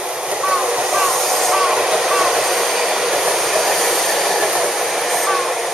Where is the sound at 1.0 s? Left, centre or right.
Centre.